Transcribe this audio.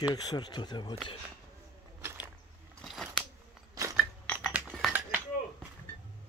Як сорту вот.